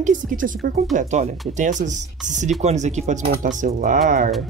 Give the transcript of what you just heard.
Esse kit é super completo, olha. Eu tenho esses silicones aqui pra desmontar celular.